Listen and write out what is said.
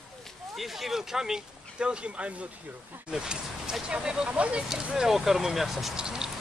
If he will coming, tell him I'm not here. На птица. А чем вы его кормите? Я его кормлю мясом.